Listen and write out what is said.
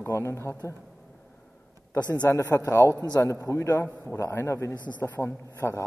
Begonnen hatte, dass ihn seine Vertrauten, seine Brüder oder einer wenigstens davon verraten.